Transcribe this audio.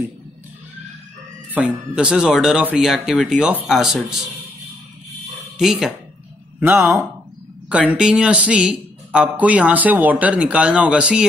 Fine, this is order of reactivity of acids. ठीक है, now continuously आपको यहां से वाटर निकालना होगा। सी।